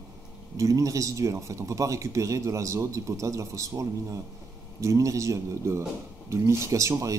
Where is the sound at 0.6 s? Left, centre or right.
Right.